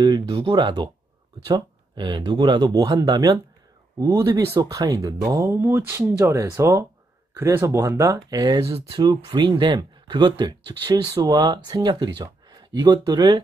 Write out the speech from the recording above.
누구라도, 그쵸? 예, 누구라도 뭐 한다면 would be so kind, 너무 친절해서 그래서 뭐 한다? As to bring them, 그것들, 즉 실수와 생략들이죠. 이것들을.